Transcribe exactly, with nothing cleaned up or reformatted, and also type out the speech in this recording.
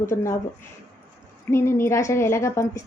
నిన్ను నిరాశగా ఎలాగ పంపిస్తాను?